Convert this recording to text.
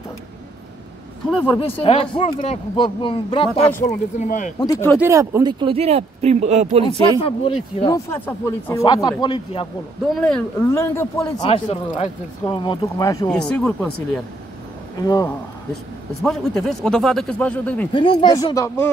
Dom'le, vorbesc serios. Cum dracu, în dreapta acolo, unde ține mai... Unde clădirea poliției? În fața poliției, da. Nu în fața poliției, în fața poliției, acolo. Dom'le, lângă poliție. Hai să mă duc mai așa. E sigur, consilier. Eu... Deci, îți bagi, uite, vezi, o dovadă că îți bagi joc de mine. Păi nu-mi bagi joc, dar bă...